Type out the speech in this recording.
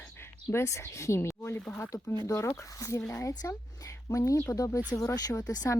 Без хімії. Доволі багато помідорок з'являється. Мені подобається вирощувати самі.